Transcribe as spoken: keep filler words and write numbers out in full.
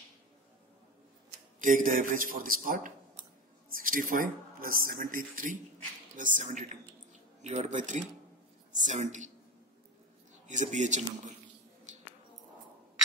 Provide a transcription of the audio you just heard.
Take the average for this part, sixty-five plus seventy-three plus seventy-two divided by three, seventy is a B H L number.